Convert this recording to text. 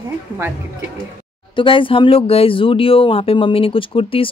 हैं मार्केट के लिए। तो गाइज हम लोग गए जूडियो, वहाँ पे मम्मी ने कुछ कुर्तीज़।